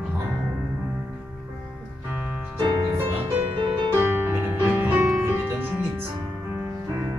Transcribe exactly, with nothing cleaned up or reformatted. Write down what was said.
Das ist ein Refrain. Wenn er wiederkommt, könnt ihr dann schon mitsingen.